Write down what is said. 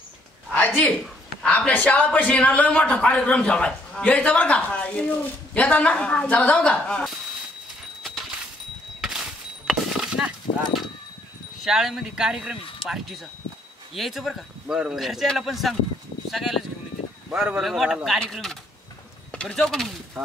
आजी, आपल्या शाळापाशी ना लय मोठा कार्यक्रम ठेवलाय, यायचं बरं का? येता ना? चला जाऊ का? ना शाळेमध्ये कार्यक्रम आहे पार्टीचा, यायचं बरं का? बरं. घरच्याला पण सांग, सगळ्यालाच घेऊन येते. बरं. लय मोठा कार्यक्रम आहे. बरं, जाऊ का मग?